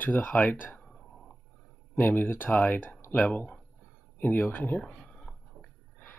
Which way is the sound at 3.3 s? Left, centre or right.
Left.